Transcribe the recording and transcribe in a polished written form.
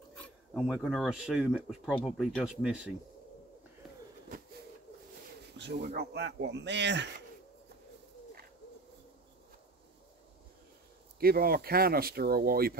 And we're going to assume it was probably just missing. So we got that one there. Give our canister a wipe.